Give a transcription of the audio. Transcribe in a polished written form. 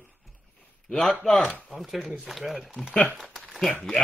That's done. I'm taking these to bed. Yeah.